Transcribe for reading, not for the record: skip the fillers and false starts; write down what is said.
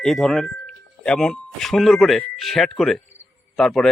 এই ধরনের এমন সুন্দর করে সেট করে তারপরে।